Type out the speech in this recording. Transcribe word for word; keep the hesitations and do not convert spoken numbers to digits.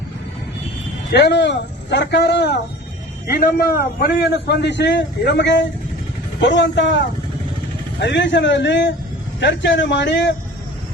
ಏನು ಸರ್ಕಾರ ಈ ನಮ್ಮ ಮನವಿಯನ್ನು ಸ್ಪಂದಿಸಿ ನಮಗೆ ಬರುವಂತ ಅಧಿವೇಶನದಲ್ಲಿ ಚರ್ಚೆಯನ್ನು ಮಾಡಿ.